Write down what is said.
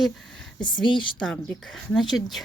Свій штамбік. Значить,